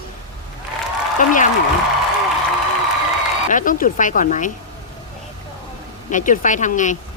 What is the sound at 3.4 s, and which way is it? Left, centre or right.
Speech, left.